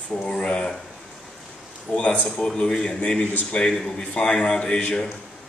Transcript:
For all that support, Louis, and naming this plane. It will be flying around Asia.